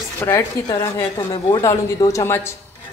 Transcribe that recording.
Spread की तरह है तो मैं वो डालूँगी 2 चम्मच।